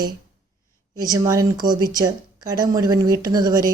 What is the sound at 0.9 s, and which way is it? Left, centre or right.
Speech, centre.